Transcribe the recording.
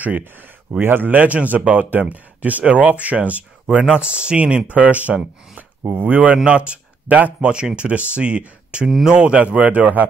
We had legends about them. These eruptions were not seen in person. We were not that much into the sea to know that where they are happening.